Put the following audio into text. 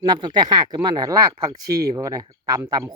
นับตั้งแต่ฮากขึ้นมาน่ะ รากผักชี เพราะว่านะ ตำ